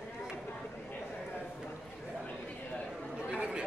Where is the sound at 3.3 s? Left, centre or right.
Right.